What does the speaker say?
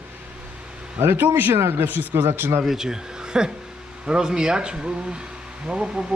Ale tu mi się nagle wszystko zaczyna, wiecie, rozmijać, bo.